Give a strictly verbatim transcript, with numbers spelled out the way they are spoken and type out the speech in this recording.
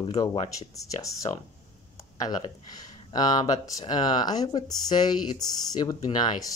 Go watch it. It's just so I love it. Uh, but uh, I would say it's it would be nice.